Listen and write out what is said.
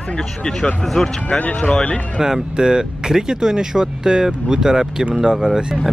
Rasmga tushib ketishyapti, zo'r chiqqan, chiroyli. Mana bitta kriket o'ynashyapti. Bu tarafga bundoq qarasak.